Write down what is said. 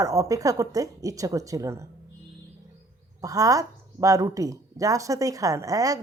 আর অপেক্ষা করতে ইচ্ছা করছিল না। ভাত বা রুটি যার সাথেই খান এক।